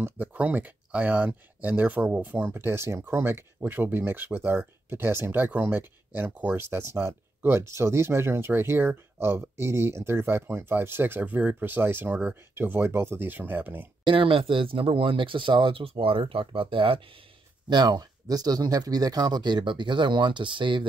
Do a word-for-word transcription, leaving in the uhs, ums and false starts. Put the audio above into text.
The chromic ion, and therefore will form potassium chromic, which will be mixed with our potassium dichromic, and of course that's not good. So these measurements right here of eighty and thirty-five point five six are very precise in order to avoid both of these from happening. In our methods, number one, mix the solids with water, talked about that. Now, this doesn't have to be that complicated, but because I want to save